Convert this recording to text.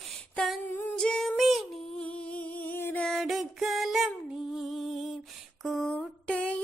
தஞ்சமே நீர், அடைக்கலம் நீர், கோட்டை.